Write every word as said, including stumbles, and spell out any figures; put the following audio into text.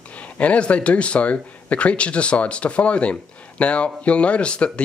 And as they do so, the creature decides to follow them. Now, you'll notice that the